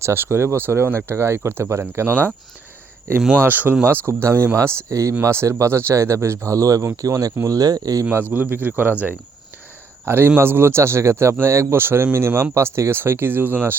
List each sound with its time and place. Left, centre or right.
0.0 s speech: right
3.3 s speech: right
8.1 s speech: right